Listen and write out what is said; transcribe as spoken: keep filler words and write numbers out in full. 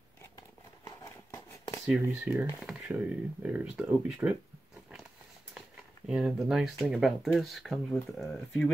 series here. I'll show you. There's the Obi strip. And the nice thing about this comes with a few